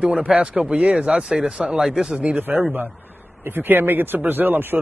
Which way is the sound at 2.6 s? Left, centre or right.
Right.